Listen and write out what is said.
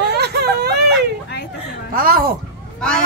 Ahí está se va. Para abajo.